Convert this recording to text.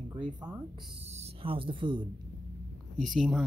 Gray Fox, how's the food? You seem hungry.